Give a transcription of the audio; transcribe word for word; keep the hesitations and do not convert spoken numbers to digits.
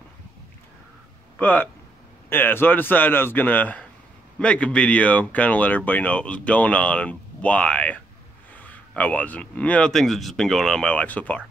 But, yeah, so I decided I was gonna make a video, kinda let everybody know what was going on and why I wasn't. You know, things have just been going on in my life so far.